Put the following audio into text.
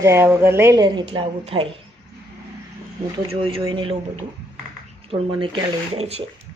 જયા વગર લઈ લે ને એટલે આવું થાય. હું તો જોઈ જોઈને લઉં બધું, પણ મને ક્યાં લઈ જાય છે.